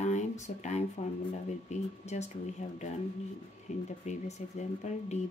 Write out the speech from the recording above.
Time, so time formula will be just we have done in the previous example, d.